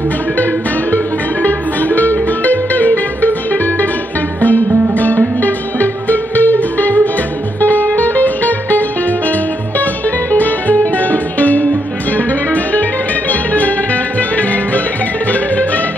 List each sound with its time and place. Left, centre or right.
0.9 s music: left
10.3 s music: left